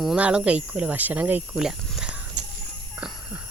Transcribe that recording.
മൂന്നാളും കഴിക്കൂല, ഭക്ഷണം കഴിക്കൂല.